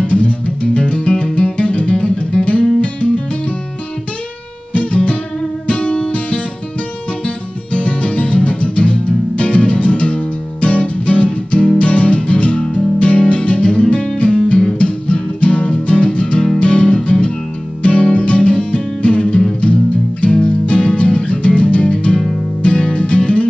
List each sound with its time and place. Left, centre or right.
0.0 s music: left
4.7 s music: left